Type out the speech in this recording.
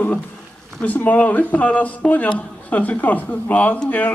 Bys mohla vyprat aspoň a jsem říkal, se zbláznil.